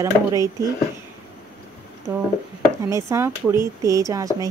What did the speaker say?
गर्म हो रही थी। तो हमेशा पूड़ी तेज़ आंच में।